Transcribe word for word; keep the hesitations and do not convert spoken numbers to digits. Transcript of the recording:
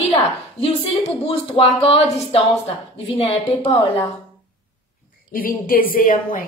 Là, lui aussi, il pour bouger trois quarts distance là. Il vient un peu par là. Il vient deux heures moins.